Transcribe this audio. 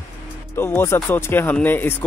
तो वो सब सोच के हमने इसको